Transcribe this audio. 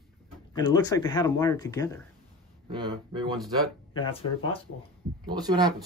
And it looks like they had them wired together. Yeah, maybe one's dead. Yeah, that's very possible. Well, let's see what happens.